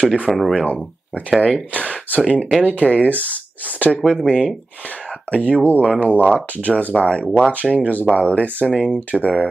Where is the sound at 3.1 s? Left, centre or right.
Left.